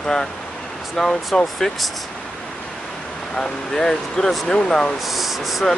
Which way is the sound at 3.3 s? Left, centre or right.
Centre.